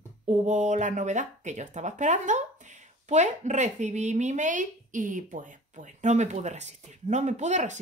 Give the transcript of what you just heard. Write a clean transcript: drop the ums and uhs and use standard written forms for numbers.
Hubo la novedad que yo estaba esperando, pues recibí mi mail y pues no me pude resistir, no me pude resistir.